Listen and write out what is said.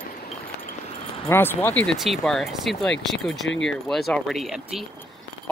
When I was walking to T-Bar, it seemed like Chico Jr. was already empty.